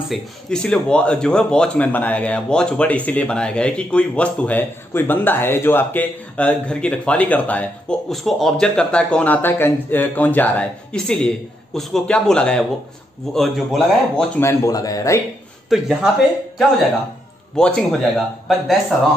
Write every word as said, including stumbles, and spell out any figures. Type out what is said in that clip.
से, इसीलिए जो है वॉचमैन बनाया गया है। वॉच वर्ड इसीलिए बनाया गया है कि कोई वस्तु है, कोई बंदा है जो आपके घर की रखवाली करता है, वो उसको ऑब्जर्व करता है कौन आता है कौन, कौन जा रहा है, इसीलिए उसको क्या बोला गया है, वो, वो जो बोला गया है वॉचमैन बोला गया है, राइट। तो यहाँ पे क्या हो जाएगा, वॉचिंग हो जाएगा, but that's wrong.